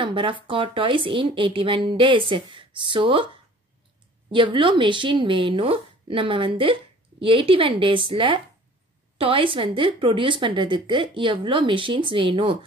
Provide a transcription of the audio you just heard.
Number of car toys in 81 days? So எவ்வளோ machine வேணும் நம்ம வந்து 81 டேஸில் டாய்ஸ் வந்து ப்ரொடியூஸ் பண்ணுறதுக்கு எவ்வளோ மெஷின்ஸ் வேணும்?